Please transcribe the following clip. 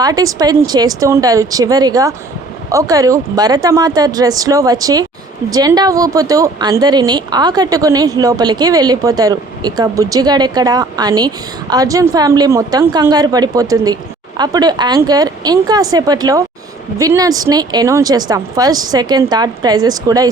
Participate చేస్తూ ఉంటారు. చివరిగా ఒకరు భరతమాత డ్రెస్లో వచ్చి జెండా ఊపుతూ అందరినీ ఆకట్టుకుని లోపలికి వెళ్ళిపోతారు. ఇక బుజ్జిగాడెక్కడా అని అర్జున్ ఫ్యామిలీ మొత్తం కంగారు పడిపోతుంది. అప్పుడు యాంకర్ ఇంకా సేపట్లో విన్నర్స్ని అనౌన్స్ చేస్తాం, first, second, third prizes కూడా.